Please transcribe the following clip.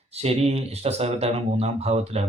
ശനി ഇഷ്ടസ്ഥാനത്താണ്, മൂന്നാം ഭാവത്തിലാണ്.